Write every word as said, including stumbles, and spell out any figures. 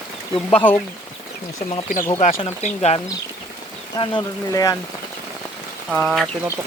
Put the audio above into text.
Yung bahog, yung sa mga pinaghugasan ng pinggan, ano rin nila yan, ah, tinutok.